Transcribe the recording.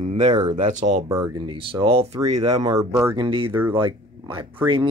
There, that's all burgundy. So all three of them are burgundy. They're like my premium.